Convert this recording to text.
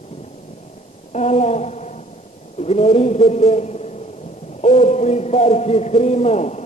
Αλλά γνωρίζετε, όπου υπάρχει χρήμα.